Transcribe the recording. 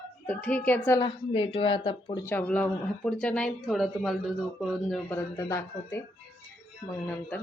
तर ठीक आहे, चला भेटूया आता पुढच्या व्लॉग, पुढच्या नाही, थोडं तुम्हाला दूध उकळून जोपर्यंत दाखवते मग नंतर.